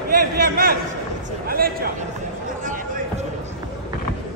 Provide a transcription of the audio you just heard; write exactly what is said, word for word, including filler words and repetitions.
Bien, bien, más. Alecha.